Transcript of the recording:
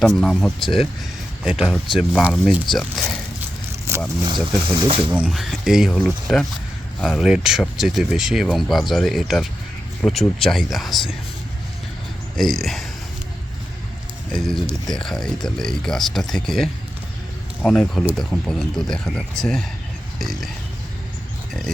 নাম হচ্ছে, এটা হচ্ছে বার্মিজ জাত, বার্মিজ জাতের হলুদ। এবং এই হলুদটা রেট সবচেয়ে বেশি এবং বাজারে এটার প্রচুর চাহিদা আছে। এই যে যদি দেখাই তাহলে এই গাছটা থেকে অনেক হলুদ এখন পর্যন্ত দেখা যাচ্ছে। এই যে।